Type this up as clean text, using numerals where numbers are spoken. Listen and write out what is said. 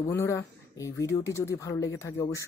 বন্ধুরা, এই ভিডিওটি যদি ভালো লেগে থাকে অবশ্যই।